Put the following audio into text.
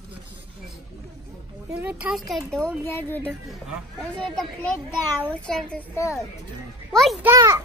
You will touch the dog, yeah, you do. Huh? There's the plate down, which is the dog. What's that?